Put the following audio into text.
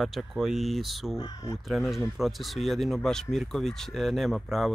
Koji su u trenažnom procesu, jedino baš Mirković nema pravo.